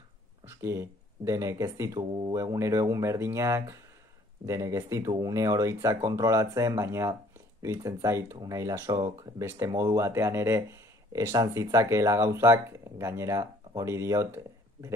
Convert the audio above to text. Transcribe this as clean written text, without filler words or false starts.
Noski denek ez ditugu egunero egun berdinak, denek ez ditugu une oro hitzak kontrolatzen, baina iruditzen zait Unai Lasok beste modu batean ere esan zitzakeela gauzak, gainera hori diot.